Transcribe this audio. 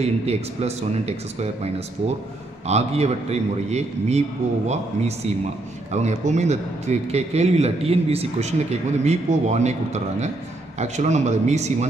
Into x plus 1 into x square minus 4 ஆகியவற்றை முறையே me போவா மீசிமா. அவங்க எப்போவுமே இந்த கேள்வியில் டிஎன்பிஎஸ்சி கொஷினில் கேட்கும்போது மீ போ வான்னே கொடுத்துட்றாங்க. ஆக்சுவலாக நம்ம அதை மீசிமான்னு.